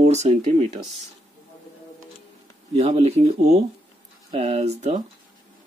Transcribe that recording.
Centimetres. यहां पर लिखेंगे O as the